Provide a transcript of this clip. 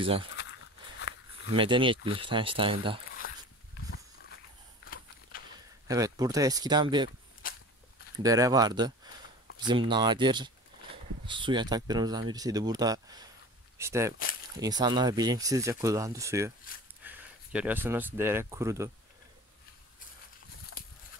Güzel. Medeniyet Liechtenstein'da. Evet, burada eskiden bir dere vardı. Bizim nadir su yataklarımızdan birisiydi. Burada işte insanlar bilinçsizce kullandı suyu. Görüyorsunuz, dere kurudu.